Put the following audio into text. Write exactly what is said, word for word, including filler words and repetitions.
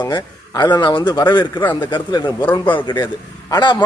அதில் நான் வந்து வரவேற்கிறேன். அந்த கருத்தில் எனக்கு முரண்பாடு கிடையாது. ஆனால்.